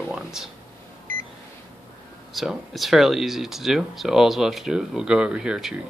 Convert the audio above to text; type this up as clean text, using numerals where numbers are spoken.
Ones. So it's fairly easy to do. So all we'll have to do is we'll go over here to